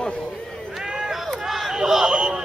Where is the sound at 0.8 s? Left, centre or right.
Centre.